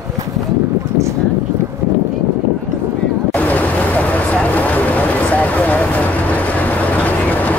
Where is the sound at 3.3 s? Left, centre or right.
Centre.